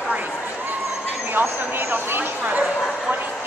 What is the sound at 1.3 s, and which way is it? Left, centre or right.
Speech, right.